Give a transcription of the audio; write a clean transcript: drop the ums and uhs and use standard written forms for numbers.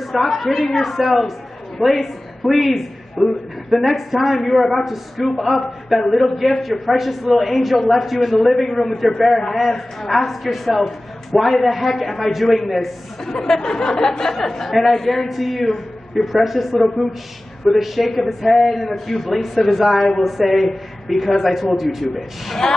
Stop kidding yourselves. Please, please, the next time you are about to scoop up that little gift your precious little angel left you in the living room with your bare hands, ask yourself, why the heck am I doing this? And I guarantee you, your precious little pooch, with a shake of his head and a few blinks of his eye, will say, because I told you to, bitch.